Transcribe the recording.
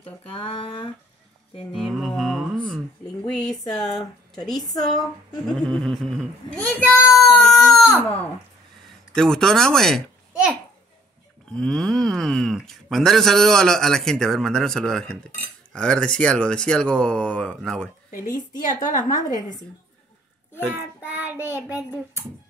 Acá tenemos linguiça, chorizo. ¡Riquísimo! ¿Te gustó, Nahue? Sí. Mandale un saludo a la gente, a ver, mandale un saludo a la gente. A ver, decía algo, Nahue. Feliz día a todas las madres, decí. Ya, padre.